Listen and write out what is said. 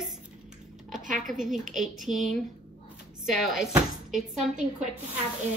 A pack of, I think, 18. So it's something quick to have in.